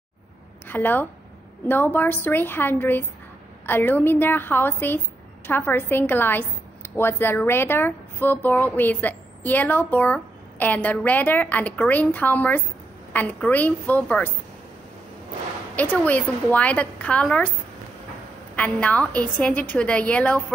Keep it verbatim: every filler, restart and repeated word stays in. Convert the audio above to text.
Hello, Noble three hundred aluminum houses traversing glass was a red full board with yellow board and red and green timers and green full boards. It with white colors, and now it changed to the yellow.